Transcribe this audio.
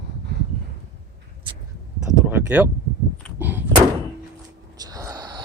닫도록 할게요. 자.